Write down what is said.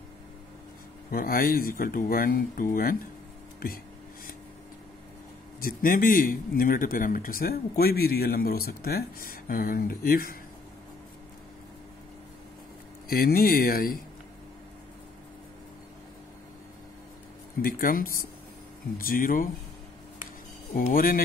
For I is equal to 1, 2 and p. जितने भी numerator parameters है वो कोई भी रियल नंबर हो सकता है। And if any ai becomes 0 over a.